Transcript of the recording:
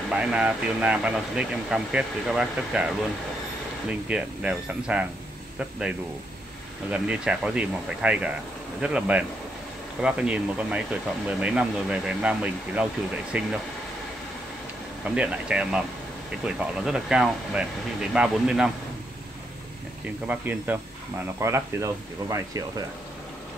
Bãi Na, Pioneer, Panasonic em cam kết với các bác tất cả luôn. Linh kiện đều sẵn sàng, rất đầy đủ, gần như chả có gì mà phải thay cả, rất là bền. Các bác cứ nhìn một con máy tuổi thọ mười mấy năm rồi về Việt Nam mình thì lau chùi vệ sinh đâu, cắm điện lại chạy ầm ầm, cái tuổi thọ nó rất là cao, bền có khi đến 30-40 năm. Trên các bác yên tâm, mà nó có đắt gì đâu, chỉ có vài triệu thôi ạ.